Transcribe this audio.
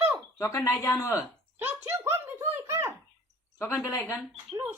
ચોકન નાઈ જવાનું હે. તો થયું કોમ કીધું ઈ કર. ચોકન પેલા એકન. પેલું.